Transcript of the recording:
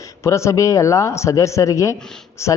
ಪುರಸಭೆಯ ಎಲ್ಲ ಸದಸ್ಯರಿಗೆ.